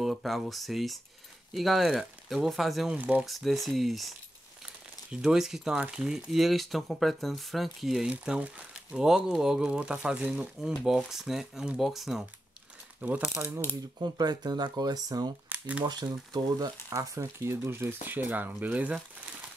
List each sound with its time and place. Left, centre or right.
0.0 s speech: centre
2.9 s speech: centre
3.3 s speech: centre
5.1 s speech: centre
8.1 s speech: centre
13.0 s speech: right
13.9 s speech: right
15.5 s crumpling: centre
15.8 s speech: right
16.9 s speech: right; by 18.9 s centre